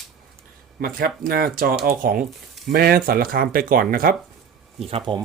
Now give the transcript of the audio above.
มาแคปหน้าจอเอาของแม่สารคามไปก่อนนะครับ นี่ครับผม